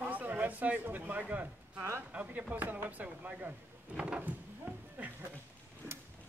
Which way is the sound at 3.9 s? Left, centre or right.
Centre.